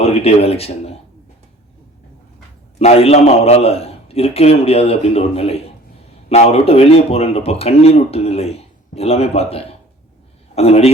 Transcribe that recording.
அவர்கிட்டயே வேலைக்கு சேர்ந்தேன். நான் இல்லாமல் அவரால் இருக்கவே முடியாது அப்படின்ற ஒரு நிலை, நான் அவரை விட்டு வெளியே போகிறேன்றப்ப கண்ணீர் விட்டு நிலை எல்லாமே பார்த்தேன். அந்த நடிகர்.